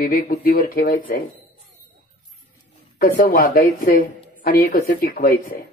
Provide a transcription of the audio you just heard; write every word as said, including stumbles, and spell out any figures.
विवेक बुद्धीवर ठेवायचंय, कसं वागायचंय आणि हे कसं टिकवायचंय.